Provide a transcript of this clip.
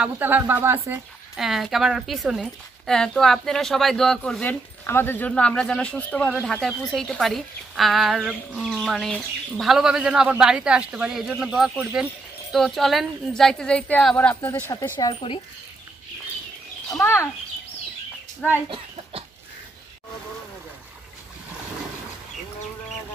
আবুতালার বাবা আছে ক্যামেরার পিছনে। তো আপনারা সবাই দোয়া করবেন আমাদের জন্য, আমরা যেন সুস্থভাবে ঢাকায় পৌঁছাইতে পারি আর মানে ভালোভাবে যেন আবার বাড়িতে আসতে পারি, এই জন্য দোয়া করবেন। তো চলেন যাইতে যাইতে আবার আপনাদের সাথে শেয়ার করি। মা যাই।